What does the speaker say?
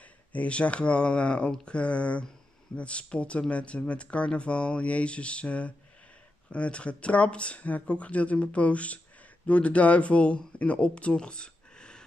En je zag wel ook dat spotten met carnaval. Jezus werd getrapt, dat heb ik ook gedeeld in mijn post. Door de duivel in de optocht.